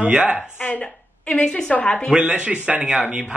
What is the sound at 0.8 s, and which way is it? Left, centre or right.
Speech, left.